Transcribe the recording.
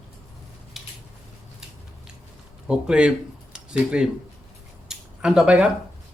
6 กลีบ4 กลีบ อันต่อไปครับ